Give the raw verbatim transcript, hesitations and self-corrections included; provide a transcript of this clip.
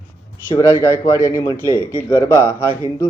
शिवराज गायकवाड यांनी म्हटले की गरबा हा हिंदू.